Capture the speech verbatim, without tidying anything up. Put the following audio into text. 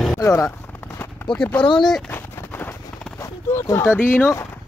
Allora, poche parole, contadino.